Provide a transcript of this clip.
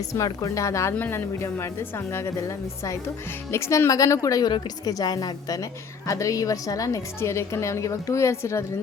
Miss ಮಾಡಿಕೊಂಡೆ. ಅದಾದಮೇಲೆ ನಾನು ವೀಡಿಯೋ ಮಾಡಿದೆ. ಸೊ ಹಂಗಾಗಿ ಅದೆಲ್ಲ ಮಿಸ್ ಆಯಿತು. ನೆಕ್ಸ್ಟ್ ನನ್ನ ಮಗನೂ ಕೂಡ ಯೂರೋ ಕಿಡ್ಸ್ಗೆ ಜಾಯ್ನ್ ಆಗ್ತಾನೆ. ಆದರೆ ಈ ವರ್ಷ ಅಲ್ಲ, ನೆಕ್ಸ್ಟ್ ಇಯರ್. ಯಾಕಂದರೆ ಅವ್ನಿಗೆ ಇವಾಗ 2 ಇಯರ್ಸ್ ಇರೋದ್ರಿಂದ.